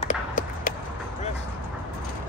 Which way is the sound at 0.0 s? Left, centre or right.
Left.